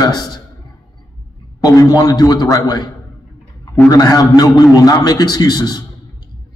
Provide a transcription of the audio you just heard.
Best, but we want to do it the right way. We're going to have no, we will not make excuses.